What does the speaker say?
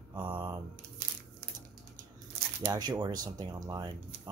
Yeah, I actually ordered something online.